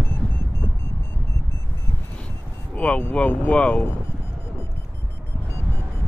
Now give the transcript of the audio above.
Wow, wow, wow.